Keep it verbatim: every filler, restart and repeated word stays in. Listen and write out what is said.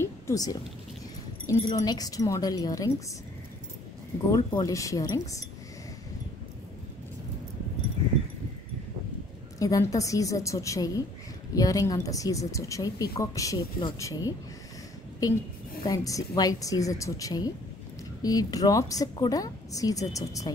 Two zero. ఇందులో next model earrings, gold polish earrings. ఇదంతా scissors వచ్చాయి, ఇయర్ ring అంతా సీజర్స్ వచ్చాయి, పీకాక్ షేప్లో వచ్చాయి, pink and white scissors వచ్చాయి. ఈ డ్రాప్స్ కూడా సీజర్స్ వచ్చాయి.